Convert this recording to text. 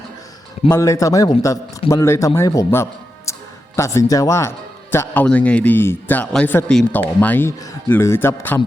มันเลยทำให้ผมแบบ ตัดสินใจว่าจะเอายังไงดี จะ live stream ต่อไหม หรือจะทำ